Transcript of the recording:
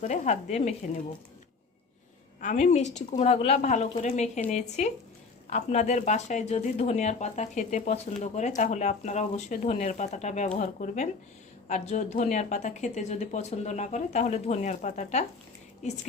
করে হাত দিয়ে মেখে নেব। আমি মিষ্টি কুমড়াগুলো ভালো করে মেখে নিয়েছি। আপনাদের বাসায় যদি ধনিয়ার পাতা খেতে পছন্দ করে তাহলে আপনারা অবশ্যই ধনিয়ার পাতাটা ব্যবহার করবেন। আর ধনিয়ার পাতা খেতে যদি পছন্দ না করে তাহলে ধনিয়ার পাতাটা স্কিপ।